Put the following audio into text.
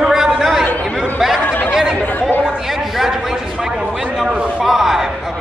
Around tonight, you moved back at the beginning, but forward at the end. Congratulations, Michael, on win number 5 of